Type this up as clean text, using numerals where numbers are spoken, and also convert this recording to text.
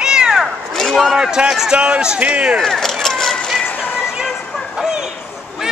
Here! We want our tax dollars here!